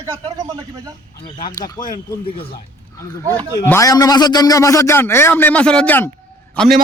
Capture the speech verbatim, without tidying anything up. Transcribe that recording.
তেরো নম্বর নাকি ভাইজান? আমরা ডাক ডাক কয়েন কোন দিকে যায়, আমি তো বলতেই ভাই, আপনি মাছের যান গা, মাছের যান। এ আপনি মাছের যান, আপনি।